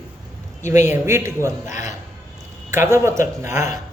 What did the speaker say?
இவன் என் வீட்டுக்கு வந்தான், கதவை தட்டினா.